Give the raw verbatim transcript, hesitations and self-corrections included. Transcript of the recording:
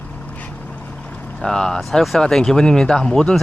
자, 사육사가 된 기분입니다. 모든.